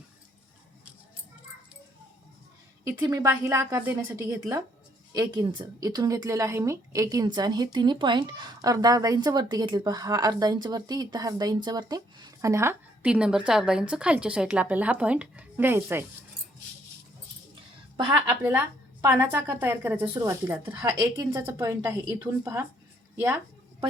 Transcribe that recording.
इथे मी बाहीला आकार देण्यासाठी घेतलं 1 इंच, इथून घेतलेला आहे मी 1 इंच आणि हे तिन्ही पॉईंट अर्धा अर्धा इंच वरती घेतले. पहा, हा अर्धा इंच वरती, इथं अर्धा इंच वरती आणि हा 3 नंबरचा अर्धा इंच खालच्या साईडला आपल्याला हा पॉईंट घ्यायचा आहे. पहा, आपल्याला पानाचा आकार तयार करायचा सुरुवातीला, तर हा 1 इंचाचा पॉईंट आहे. इथून पहा या.